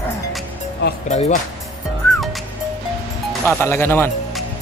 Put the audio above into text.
Ah, grabe ba? Ah, talaga naman.